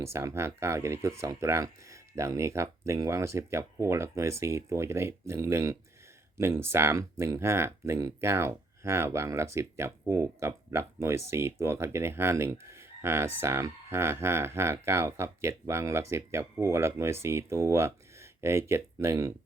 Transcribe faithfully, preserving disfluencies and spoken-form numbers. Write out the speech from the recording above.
สาม ห้า เก้า จะได้ชุด สองตัวล่าง ดังนี้ครับหนึ่งวางหลักสิบจับคู่หลักหน่วย สี่ ตัวจะได้ หนึ่ง หนึ่ง หนึ่ง สาม หนึ่ง ห้า หนึ่ง เก้า ห้า วางหลักสิบจับคู่กับหลักหน่วย สี่ ตัวครับจะได้ ห้า หนึ่ง ห้า สาม ห้า ห้า ห้า เก้า ครับ เจ็ด วางหลักสิบจับคู่กับหลักหน่วย สี่ ตัวจะได้ เจ็ด หนึ่ง